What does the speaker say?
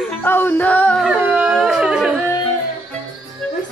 Oh no!